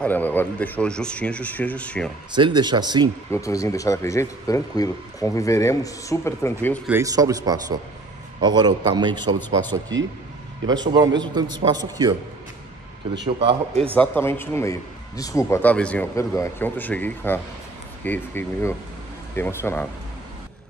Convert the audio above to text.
Caramba, agora ele deixou justinho, justinho, justinho. Se ele deixar assim, e o outro vizinho deixar daquele jeito, tranquilo. Conviveremos super tranquilos, porque daí sobra espaço, ó. Agora o tamanho que sobra de espaço aqui. E vai sobrar o mesmo tanto de espaço aqui, ó. Que eu deixei o carro exatamente no meio. Desculpa, tá, vizinho? Perdão, é que ontem eu cheguei, cara, fiquei meio emocionado.